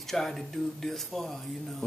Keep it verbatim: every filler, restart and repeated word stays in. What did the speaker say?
Tried to do this far, you know.